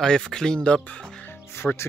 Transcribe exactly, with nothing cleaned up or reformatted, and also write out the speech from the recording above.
I have cleaned up for today.